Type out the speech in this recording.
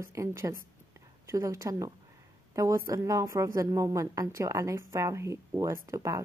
Entrance to the tunnel. There was a long frozen moment until Alex felt he was about.